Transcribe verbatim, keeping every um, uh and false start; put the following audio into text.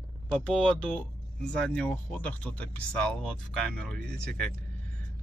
По поводу заднего хода кто-то писал, вот в камеру, видите, как.